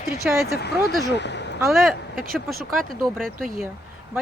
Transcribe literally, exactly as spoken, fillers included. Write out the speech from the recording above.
Зустрічається в продажу, але якщо пошукати добре, то є.